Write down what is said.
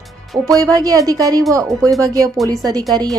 उपविभागीय अधिकारी व उपविभागीय पोलीस अधिकारी.